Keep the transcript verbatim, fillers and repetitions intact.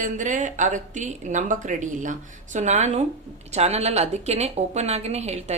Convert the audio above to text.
ಅಂದರೆ ಆ ವ್ಯಕ್ತಿ ನಂಬಕ್ ರೆಡಿ ಇಲ್ಲ. ಸೊ ನಾನು ಚಾನಲಲ್ಲಿ ಅದಕ್ಕೇನೆ ಓಪನ್ ಆಗೇ ಹೇಳ್ತಾ.